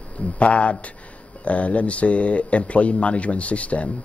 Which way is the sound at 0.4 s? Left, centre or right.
Left.